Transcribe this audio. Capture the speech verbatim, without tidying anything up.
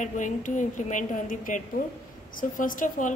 Are going to implement on the breadboard. So first of all,